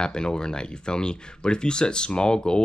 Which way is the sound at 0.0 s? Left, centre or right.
Left.